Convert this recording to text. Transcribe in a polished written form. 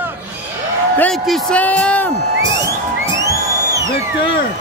Thank you, Sam! Victor!